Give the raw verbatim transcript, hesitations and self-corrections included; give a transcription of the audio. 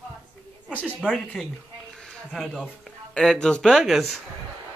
What's this Burger King I've heard of? It does burgers.